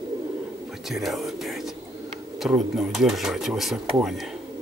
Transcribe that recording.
Потерял опять. Трудно удержать высоко они.